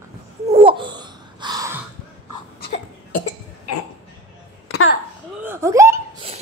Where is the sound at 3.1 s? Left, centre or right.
Left.